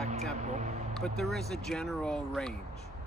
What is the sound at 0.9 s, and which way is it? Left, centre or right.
Speech, centre.